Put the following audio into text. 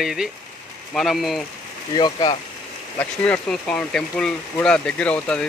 ఇది మనము ఈ యొక్క లక్ష్మీ నరసింహస్వామి టెంపుల్ కూడా దగ్గర అవుతుంది.